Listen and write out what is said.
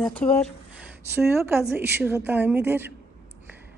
Var. Suyu, qazı, işığı daimidir.